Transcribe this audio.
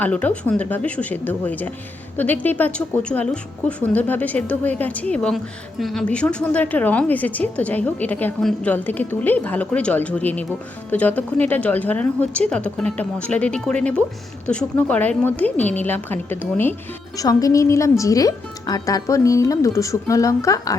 আলুটাও সুন্দরভাবে সুসেদ্ধ হয়ে যায়। তো দেখতেই পাচ্ছ কচু আলু খুব সুন্দরভাবে সেদ্ধ হয়ে গেছে এবং ভীষণ সুন্দর একটা রং এসেছে। তো যাই হোক, এটাকে এখন জল থেকে তুলে ভালো করে জল ঝরিয়ে নেব। তো যতক্ষণ এটা জল ঝরানো হচ্ছে ততক্ষণ একটা মশলা রেডি করে নেব। তো শুকনো কড়াইয়ের মধ্যে নিয়ে নিলাম খানিকটা ধনে, সঙ্গে নিয়ে নিলাম জিরে, আর তারপর নিয়ে নিলাম দুটো শুকনো লঙ্কা। আর